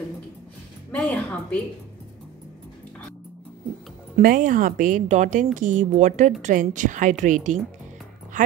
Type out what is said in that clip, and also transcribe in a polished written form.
करूँगी। मैं यहाँ पे dot and key water drench hydrating.